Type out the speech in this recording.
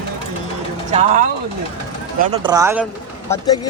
ചാവുന്നു. Dragon മറ്റേ.